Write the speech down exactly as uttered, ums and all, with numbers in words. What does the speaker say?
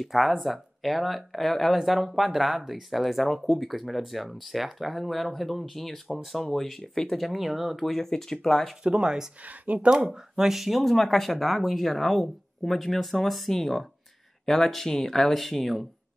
Casa, era, elas eram quadradas, elas eram cúbicas, melhor dizendo, certo? Elas não eram redondinhas como são hoje. É feita de amianto, hoje é feita de plástico e tudo mais. Então, nós tínhamos uma caixa d'água, em geral, com uma dimensão assim, ó. Ela tinha, elas tinham